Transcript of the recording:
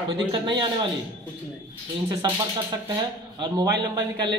कोई दिक्कत नहीं आने वाली? कुछ नहीं। तो इनसे संपर्क कर सकते हैं और मोबाइल नंबर इनका ले।